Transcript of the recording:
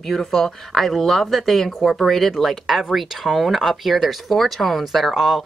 Beautiful. I love that they incorporated like every tone up here. There's 4 tones that are all